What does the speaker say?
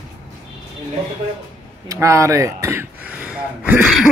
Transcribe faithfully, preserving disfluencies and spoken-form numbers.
আরে।